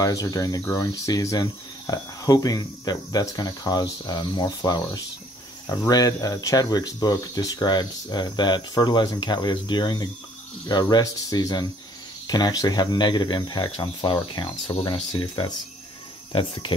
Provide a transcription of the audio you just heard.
During the growing season, hoping that that's going to cause more flowers. I've read Chadwick's book describes that fertilizing Cattleyas during the rest season can actually have negative impacts on flower counts. So we're going to see if that's the case.